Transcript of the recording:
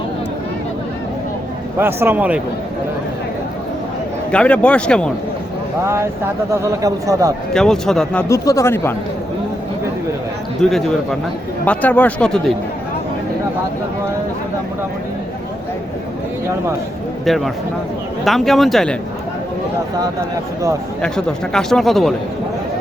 ভাই আসসালামু আলাইকুম। গাভীটার বয়স কেমন? ভাই 4 দাঁত হলো, কেবল 6 দাঁত। কেবল 6 দাঁত না? দুধ কতখানি পান? 2 কেজি করে পান না? বাচ্চার বয়স কতদিন? এটা বাচ্চার বয়স এটা মোটামুটি 1.5 মাস। 1.5 মাস না? দাম কেমন চাইলেন? এটা চা দাম 110। 110 না? কাস্টমার কত বলে?